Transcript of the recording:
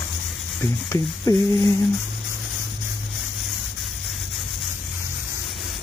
Pim, pim, pim.